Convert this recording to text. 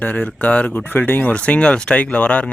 இருக்கார். Good fielding. ஒரு single ஸ்ட்ரைக்கில் வராருங்க.